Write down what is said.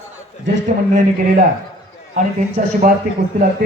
ज्येष्ठ मंडळींनी केलेला आहे आणि त्यांच्या शुभार्थी कुस्ती लागते.